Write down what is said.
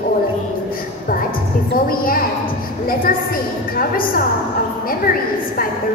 All of you. But before we end, let us sing cover song of Memories by